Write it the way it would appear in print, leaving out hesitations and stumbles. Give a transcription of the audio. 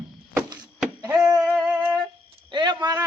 હે એ મારા.